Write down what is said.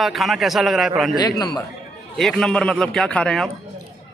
खाना कैसा लग रहा है प्रांजल? एक नंबर। एक नंबर मतलब क्या खा रहे हैं आप?